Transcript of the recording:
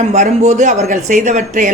வரும்போது அவர்கள் செய்தவற்றை.